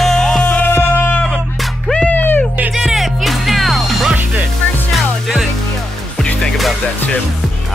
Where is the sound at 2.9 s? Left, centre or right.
Centre.